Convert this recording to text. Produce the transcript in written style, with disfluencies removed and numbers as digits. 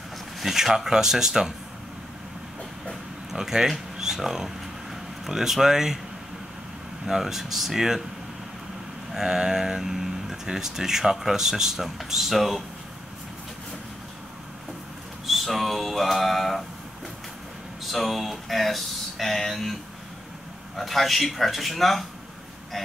The chakra system. Okay, so put this way, now you can see it, and it is the chakra system. So as a Tai Chi practitioner.